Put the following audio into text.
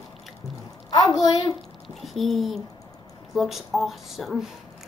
Ugly. He looks awesome.